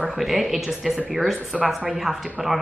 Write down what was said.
Hooded, it just disappears. So that's why you have to put on